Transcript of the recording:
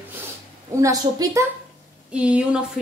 Una sopita y unos